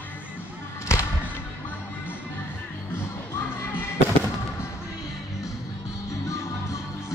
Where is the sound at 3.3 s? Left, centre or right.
Left.